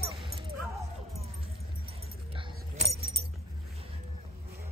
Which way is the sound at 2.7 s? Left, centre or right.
Right.